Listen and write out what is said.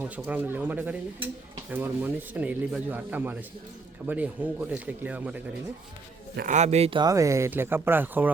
હું છોકરાઓને લેવા માટે કરીને. અને મારો મનીષ છે ને એટલી બાજુ આટા મારે છે, ખબર નહીં હું કોટે કંઈક લેવા માટે કરીને. ને આ બે તો આવે એટલે કપડાં ખોવડા.